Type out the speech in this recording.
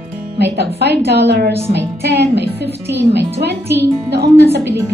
May tag $5, may 10, may 15, may 20 noong nasa Pilipinas.